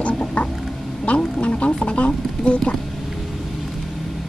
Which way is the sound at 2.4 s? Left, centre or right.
Left.